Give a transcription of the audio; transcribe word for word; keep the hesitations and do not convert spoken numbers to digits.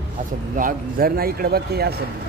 असं धर ना इकडे बघ की असं.